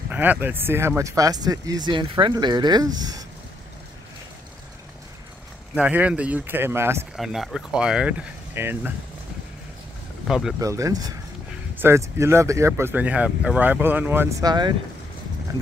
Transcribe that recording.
All right, let's see how much faster, easier, and friendlier it is. Now here in the UK, masks are not required in public buildings. So you love the airports when you have arrival on one side and